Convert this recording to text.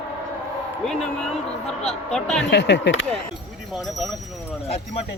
மீண்டும் மீண்டும் தொட்டா. சத்தியமா.